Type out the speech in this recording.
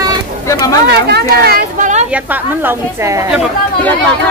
100蚊兩隻。 100蚊兩隻。 100。